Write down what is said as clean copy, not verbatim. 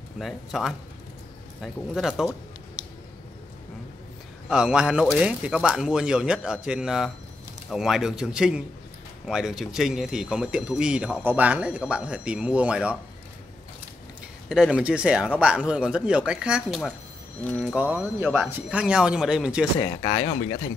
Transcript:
Đấy, cho ăn. Đấy, cũng rất là tốt. Ở ngoài Hà Nội ấy, thì các bạn mua nhiều nhất ở trên ở ngoài đường Trường Chinh. Ngoài đường Trường Chinh ấy thì có mấy tiệm thú y thì họ có bán đấy, thì các bạn có thể tìm mua ngoài đó. Thế đây là mình chia sẻ với các bạn thôi, còn rất nhiều cách khác nhưng mà có rất nhiều bạn chị khác nhau, nhưng mà đây mình chia sẻ cái mà mình đã thành.